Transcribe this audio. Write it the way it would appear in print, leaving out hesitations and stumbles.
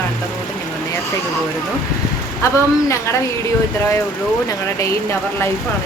കണ്ടതുകൊണ്ട് ഞങ്ങൾ നേരത്തേക്ക് പോരുന്നു. അപ്പം ഞങ്ങളുടെ വീഡിയോ ഇത്രയേ ഉള്ളൂ. ഞങ്ങളുടെ day in our ലൈഫാണ്.